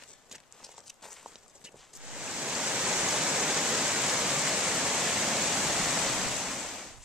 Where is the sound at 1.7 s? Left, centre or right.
Centre.